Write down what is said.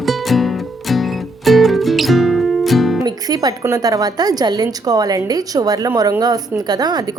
Mixie పట్టుకున్న తర్వాత జల్లించుకోవాలండి. చివర్లో మొరంగా వస్తుంది కదా, అది.